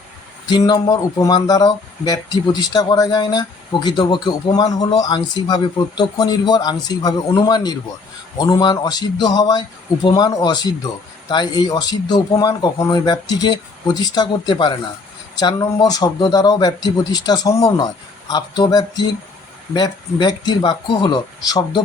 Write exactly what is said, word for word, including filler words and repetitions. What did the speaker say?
তিন নম্বর, উপমান দ্বারাও ব্যাপ্তি প্রতিষ্ঠা করা যায় না। প্রকৃতপক্ষে উপমান হলো আংশিকভাবে প্রত্যক্ষ নির্ভর, আংশিকভাবে অনুমান নির্ভর। অনুমান অসিদ্ধ হওয়ায় উপমান অসিদ্ধ। তাই এই অসিদ্ধ উপমান কখনোই ব্যাপ্তিকে প্রতিষ্ঠা করতে পারে না। চার নম্বর, শব্দ দ্বারাও ব্যাপ্তি প্রতিষ্ঠা সম্ভব নয়। আপ্তব্যাপ্তির ব্যক্তির বাক্য হলো শব্দ।